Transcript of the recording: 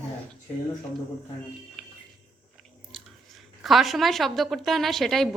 হ্যাঁ, সেই জন্য শব্দ করতে হয় না। খাওয়ার সময় শব্দ করতে হয় না, সেটাই।